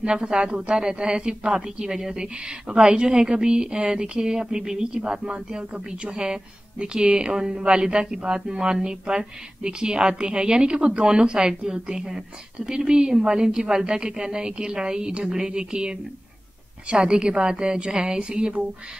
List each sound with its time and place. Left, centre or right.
0.0 s a woman's voice: right
16.9 s a woman's voice: right